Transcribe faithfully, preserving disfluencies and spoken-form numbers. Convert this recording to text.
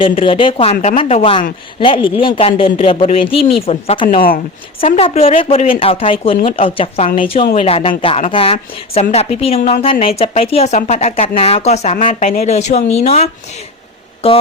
เดินเรือด้วยความระมัดระวัง และหลีกเลี่ยงการเดินเรือบริเวณที่มีฝนฟ้าคะนองสำหรับเรือเล็กบริเวณอ่าวไทยควรงดออกจากฝั่งในช่วงเวลาดังกล่าวนะคะสำหรับพี่ๆน้องๆท่านไหนจะไปเที่ยวสัมผัสอากาศหนาวก็สามารถไปได้เลยช่วงนี้เนาะ ก็